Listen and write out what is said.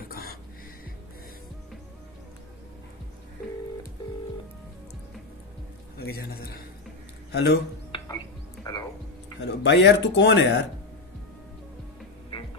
कहाँ आगे जाना जरा। Hello. Hello. Hello भाई यार, तू कौन है यार?